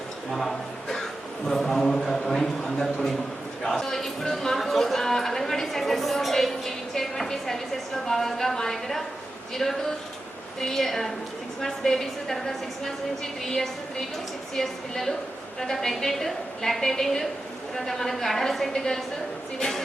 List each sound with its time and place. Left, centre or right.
0.3 s a woman's voice: centre